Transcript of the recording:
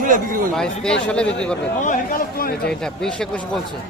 22-23 হলে বিক্রি করবেন। এই যে এটা 20-21 বলছে।